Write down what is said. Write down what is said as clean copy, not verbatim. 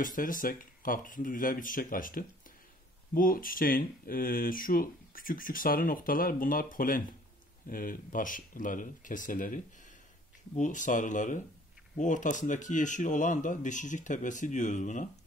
Gösterirsek kaktüsümüz güzel bir çiçek açtı. Bu çiçeğin şu küçük küçük sarı noktalar, bunlar polen başları, keseleri. Bu sarıları. Bu ortasındaki yeşil olan da dişicik tepesi diyoruz buna.